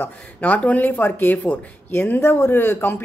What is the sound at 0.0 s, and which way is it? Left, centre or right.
A woman's voice, centre.